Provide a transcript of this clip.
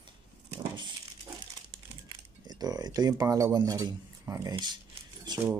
Tapos ito yung pangalawa na ring mga guys. So